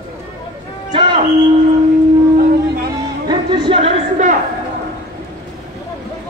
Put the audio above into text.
자, 행진 시작하겠습니다.